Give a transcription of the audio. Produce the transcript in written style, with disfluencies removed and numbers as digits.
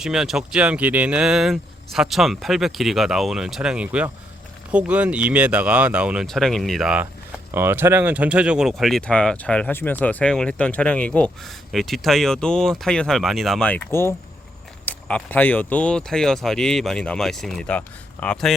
보시면 적재함 길이는 4800 길이가 나오는 차량이고요. 폭은 2m가 나오는 차량입니다. 차량은 전체적으로 관리 다 잘 하시면서 사용을 했던 차량이고, 뒷타이어도 타이어살 많이 남아 있고 앞 타이어도 타이어살이 많이 남아 있습니다. 앞 타이어.